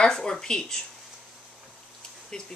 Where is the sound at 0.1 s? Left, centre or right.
Centre.